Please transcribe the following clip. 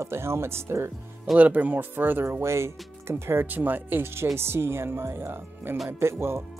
The helmets, they're a little bit more further away compared to my HJC and my Biltwell.